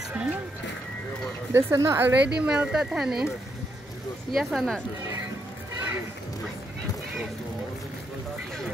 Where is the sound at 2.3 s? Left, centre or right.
Centre.